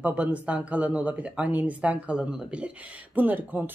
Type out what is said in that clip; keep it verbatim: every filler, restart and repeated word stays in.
Babanızdan kalan olabilir, annenizden kalan olabilir. Bunları kontrol